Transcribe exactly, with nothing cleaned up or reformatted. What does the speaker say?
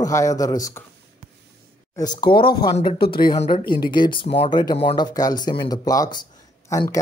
Higher the risk. A score of one hundred to three hundred indicates moderate amount of calcium in the plaques, and